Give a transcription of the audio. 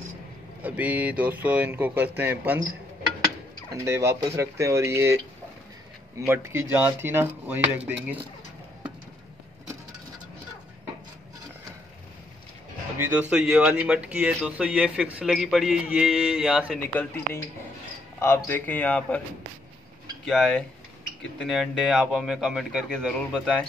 अभी दोस्तों इनको करते हैं बंद, अंडे वापस रखते हैं और ये मटकी जहाँ थी ना वहीं रख देंगे। अभी दोस्तों ये वाली मटकी है दोस्तों, ये फिक्स लगी पड़ी है, ये यहाँ से निकलती नहीं। आप देखें यहाँ पर क्या है, कितने अंडे हैं, आप हमें कमेंट करके ज़रूर बताएं।